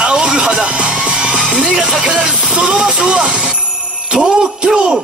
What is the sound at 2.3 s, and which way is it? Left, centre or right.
Music, right.